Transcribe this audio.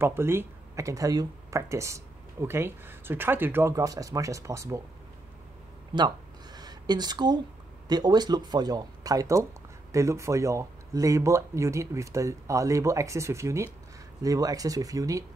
Properly, I can tell you practice. Okay, so try to draw graphs as much as possible. Now, in school, they always look for your title, they look for your label unit with the label axis with unit, label axis with unit.